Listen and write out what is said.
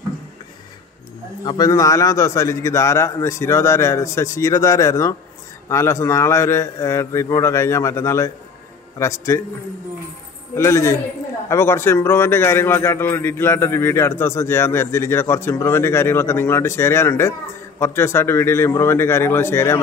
അപ്പോൾ ഇന്ന് നാലാമത്തെ ദിവസം ലിജിക്ക് ധാര, ഇന്ന് ശിരോധാരയായിരുന്നു, ക്ഷീരധാരയായിരുന്നു 4 ദിവസം. നാളെ ഒരു ട്രീറ്റ്മെൻറ്റ് കഴിഞ്ഞാൽ മറ്റന്നാൾ റെസ്റ്റ് അല്ലേ ലിജി? അപ്പോൾ കുറച്ച് ഇമ്പ്രൂവ്മെൻറ്റ് കാര്യങ്ങളൊക്കെ ആയിട്ടുള്ള ഡീറ്റെയിൽ ആയിട്ടൊരു വീഡിയോ അടുത്ത ദിവസം ചെയ്യാമെന്ന് കരുതി. ലിജിയുടെ കുറച്ച് ഇമ്പ്രൂവ്മെൻറ്റ് കാര്യങ്ങളൊക്കെ നിങ്ങളായിട്ട് ഷെയർ ചെയ്യാനുണ്ട്. കുറച്ച് ദിവസമായിട്ട് വീഡിയോയിൽ ഇമ്പ്രൂവ്മെൻറ്റ് കാര്യങ്ങളൊക്കെ ഷെയർ ചെയ്യാൻ.